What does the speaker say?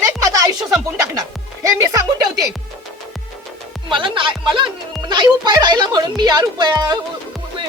माझं आयुष्य संपून टाकणार, हे मी सांगून ठेवते. मला नाही उपाय राहिला म्हणून मी या रुपया.